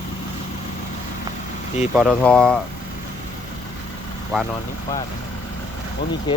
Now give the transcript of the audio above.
ที่ปตท วานรนิวาสนะครับว่ามีเค